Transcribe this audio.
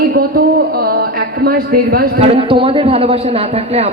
গত এক মাস দেড় মাস, কারণ তোমাদের ভালোবাসা না থাকলে।